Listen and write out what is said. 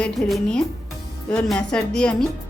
ঢেলে নিয়ে এবার ম্যাশার দিয়ে আমি